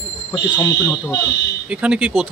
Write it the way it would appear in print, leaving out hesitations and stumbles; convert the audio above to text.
ক্ষতির সম্মুখীন হতে হতো। এখানে কি কোথাও